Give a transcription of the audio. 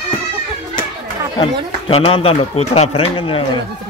Kan do nonton lho Putra bareng kan ya.